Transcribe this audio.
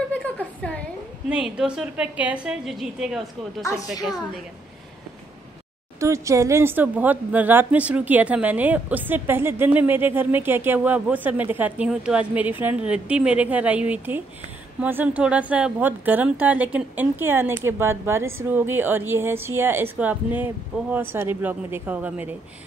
रुपए का कस्सा है? नहीं, 200 रुपये कैश है, जो जीतेगा उसको 200 रुपये कैश मिलेगा। तो चैलेंज तो बहुत रात में शुरू किया था मैंने, उससे पहले दिन में मेरे घर में क्या क्या हुआ वो सब मैं दिखाती हूँ। तो आज मेरी फ्रेंड रिद्धि मेरे घर आई हुई थी। मौसम थोड़ा सा बहुत गर्म था, लेकिन इनके आने के बाद बारिश शुरू हो गई। और ये है शिया, इसको आपने बहुत सारे ब्लॉग में देखा होगा मेरे।